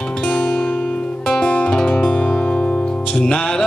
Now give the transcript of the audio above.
Tonight.